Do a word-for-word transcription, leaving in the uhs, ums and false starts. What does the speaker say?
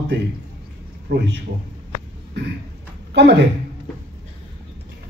Te rohichiko. Kamade.